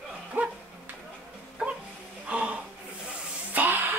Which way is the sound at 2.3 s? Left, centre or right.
Centre.